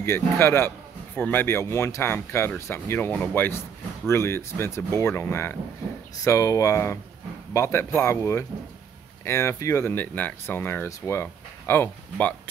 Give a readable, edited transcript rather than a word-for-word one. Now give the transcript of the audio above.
Get cut up for maybe a one-time cut or something. You don't want to waste really expensive board on that. So bought that plywood and a few other knickknacks on there as well. Oh, bought